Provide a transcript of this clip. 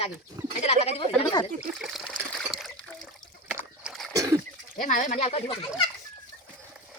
এই যে লাগাই দিব। এ মা, মানে।